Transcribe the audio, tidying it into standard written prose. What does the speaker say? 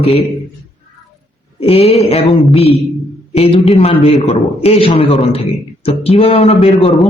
এ এবং বি এই দুটির মান বের করব এই সমীকরণ থেকে। তো কিভাবে আমরা বের করব?